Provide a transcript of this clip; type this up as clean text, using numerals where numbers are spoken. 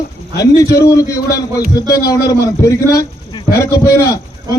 అన్ని చెరువులకు ఇవ్వడానికి వాళ్ళు సిద్ధంగా ఉన్నారు. మనం పెరిగినా పెరగకపోయినా.